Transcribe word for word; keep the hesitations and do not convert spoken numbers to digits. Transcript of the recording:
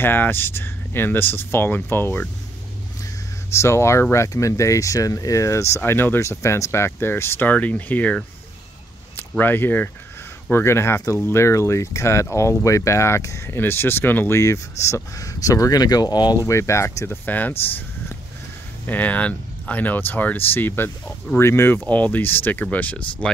Hatched, and this is falling forward. So our recommendation is, I know there's a fence back there, starting here, right here, we're gonna have to literally cut all the way back, and it's just gonna leave. So, so we're gonna go all the way back to the fence. And I know it's hard to see, but remove all these sticker bushes. Like